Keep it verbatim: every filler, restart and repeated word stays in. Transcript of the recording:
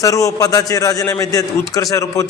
सर्व पदाचे राजीनामे देत उत्कर्षा रुपवते.